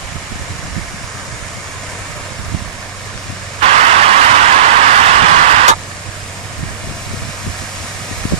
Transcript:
(no speech)